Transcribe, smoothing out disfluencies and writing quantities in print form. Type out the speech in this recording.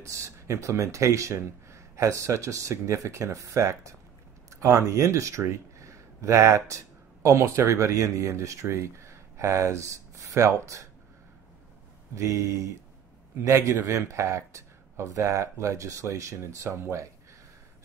Its implementation has such a significant effect on the industry that almost everybody in the industry has felt the negative impact of that legislation in some way.